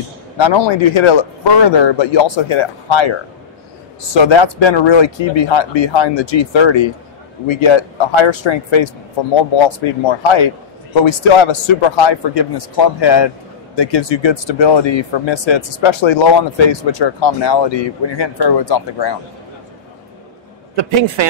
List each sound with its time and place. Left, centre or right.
0.4 s speech: left
20.7 s a man's voice: right